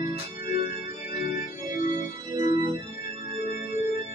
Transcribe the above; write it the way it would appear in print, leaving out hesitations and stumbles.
(no speech)